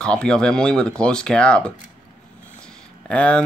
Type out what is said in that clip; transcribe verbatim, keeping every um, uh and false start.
Copy of Emily with a closed cab. And